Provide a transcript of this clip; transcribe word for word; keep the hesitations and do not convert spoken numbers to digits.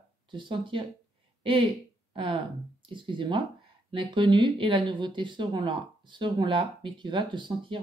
te sentir et, euh, excusez-moi, l'inconnu et la nouveauté seront là, seront là, mais tu vas te sentir.